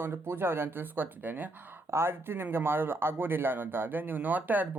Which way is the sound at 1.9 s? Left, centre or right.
Right.